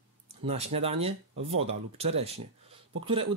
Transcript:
Na śniadanie woda lub czereśnie, po które